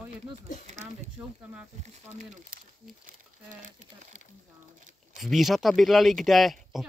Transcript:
Jednoznačně vám jde čou, tam máte tu slaměnou střechu, to je jako perfektní záležitost. Zvířata bydleli kde?